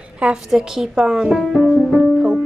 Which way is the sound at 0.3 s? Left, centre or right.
Centre.